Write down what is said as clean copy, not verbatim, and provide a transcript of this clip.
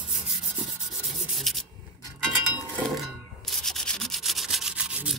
(no speech)